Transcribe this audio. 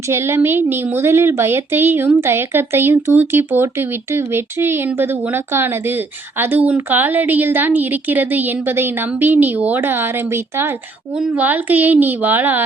செல்லமே, நீ முதலில் பயத்தையும் தயக்கத்தையும் தூக்கி போட்டுவிட்டு வெற்றி என்பது உனக்கானது, அது உன் காலடியில்தான் இருக்கிறது என்பதை நம்பி நீ ஓட ஆரம்பித்தால் உன் வாழ்க்கையை நீ வாழ.